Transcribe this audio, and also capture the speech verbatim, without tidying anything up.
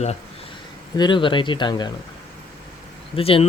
ഇതൊരു വെറൈറ്റി ടാങ്കാണ്. ഇത് ചെന്ന്.